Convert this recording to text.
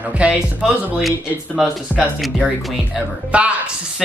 Okay? Supposedly, it's the most disgusting Dairy Queen ever. Facts.